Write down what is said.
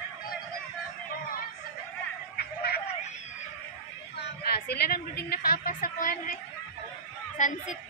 Ah, sila nang duding nakaapas sa kuan ay. Sunset.